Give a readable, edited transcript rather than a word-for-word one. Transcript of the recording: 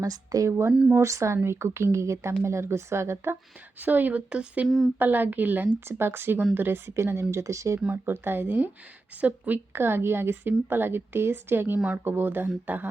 ನಮಸ್ತೆ, one more Saanvi ಕುಕ್ಕಿಂಗಿಗೆ ತಮ್ಮೆಲ್ಲರಿಗೂ ಸ್ವಾಗತ. ಸೊ ಇವತ್ತು ಸಿಂಪಲಾಗಿ ಲಂಚ್ ಬಾಕ್ಸಿಗೊಂದು ರೆಸಿಪಿನ ನಿಮ್ಮ ಜೊತೆ ಶೇರ್ ಮಾಡ್ಕೊಡ್ತಾ ಇದ್ದೀನಿ. ಸೊ ಕ್ವಿಕ್ಕಾಗಿ ಹಾಗೆ ಸಿಂಪಲಾಗಿ ಟೇಸ್ಟಿಯಾಗಿ ಮಾಡ್ಕೋಬಹುದಂತಹ.